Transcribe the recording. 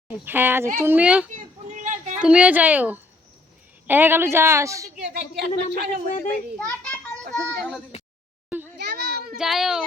হ্যাঁ আচ্ছা, তুমিও যাইও। এক আলু যাস, যাইও।